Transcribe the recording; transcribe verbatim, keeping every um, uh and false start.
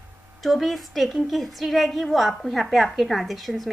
जो भी स्टेकिंग की हिस्ट्री रहेगी वो आपको यहाँ पे आपके ट्रांजेक्शन्स में।